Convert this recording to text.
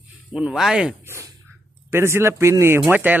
วุ่นวาย เป็นศิลปินนี่หัวใจ